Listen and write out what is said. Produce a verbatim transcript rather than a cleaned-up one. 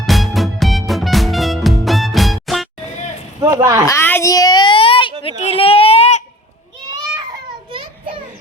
આજે વીટી લે.